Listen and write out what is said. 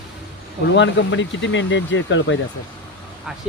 फुलवान कंपनीत किती मेंढ्यांचे कळप आहेत असं? असे.